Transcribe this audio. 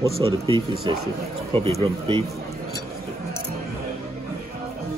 What sort of beef is this? It's probably rump beef.